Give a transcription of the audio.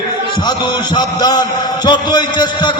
সাধু সাবধান, যতই চেষ্টা।